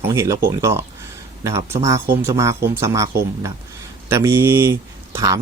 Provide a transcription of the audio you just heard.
ของเหตุและผลก็ นะครับ สมาคมสมาคมสมาคมนะครับแต่มีถาม